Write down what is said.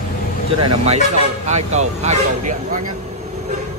Chiếc này là máy dầu hai cầu điện các bác nhé.